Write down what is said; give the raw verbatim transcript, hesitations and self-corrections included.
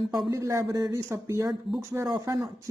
Public libraries appeared, books were often.